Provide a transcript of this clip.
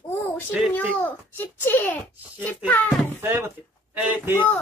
5, 16, 17, 18, 17, 18.